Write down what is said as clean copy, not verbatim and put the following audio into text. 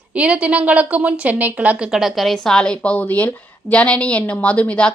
இரு தினங்களுக்கு முன் சென்னை கிழக்கு கடற்கரை சாலை பகுதியில் ஜனனி என்னும் மதுமிதா